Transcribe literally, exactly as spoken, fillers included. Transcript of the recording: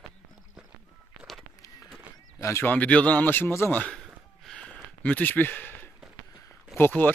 Yani şu an videodan anlaşılmaz ama müthiş bir koku var.